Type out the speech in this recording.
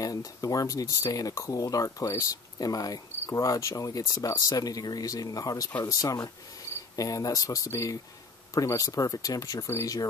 And the worms need to stay in a cool, dark place. And my garage only gets about 70 degrees even the hottest part of the summer. And that's supposed to be pretty much the perfect temperature for these year.